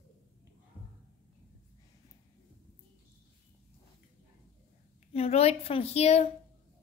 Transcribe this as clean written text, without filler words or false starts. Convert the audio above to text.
Now draw it from here.